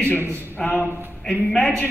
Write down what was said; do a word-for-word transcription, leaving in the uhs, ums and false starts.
Um, imagine.